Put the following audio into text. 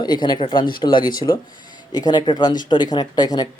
এখানে একটা ট্রানজিস্টর লাগিয়েছিল, এখানে একটা ট্রানজিস্টর, এখানে একটা, এখানে একটা।